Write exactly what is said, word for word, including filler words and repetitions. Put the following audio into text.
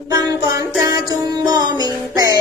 Bằng con cha chung bò mình tệ.